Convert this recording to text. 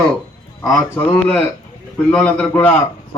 ఆ చదువుల పిల్లలందరూ కూడా.